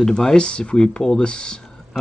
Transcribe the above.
The device, if we pull this